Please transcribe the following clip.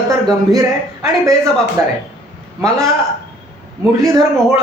तर गंभीर आहे आणि बेजबाबदार आहे. मला मुरलीधर मोहोळ.